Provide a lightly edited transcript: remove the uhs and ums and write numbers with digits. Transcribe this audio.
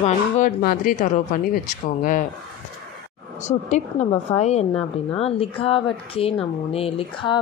One word மாதிரி தரவு பண்ணி வச்சுக்கோங்க. So tip number 5 என்ன அப்படின்னா, லிகாவட் கே நமூனே.